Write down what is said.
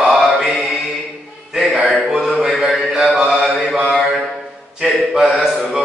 ஆவி திகழ் புதுவை வெள்ள வாரி வாழ் சிற்பர சுக.